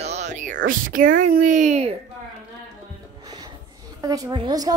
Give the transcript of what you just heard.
God, you're scaring me. I got you ready. Let's go.